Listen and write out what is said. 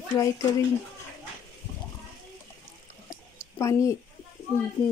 Fry करी। पानी।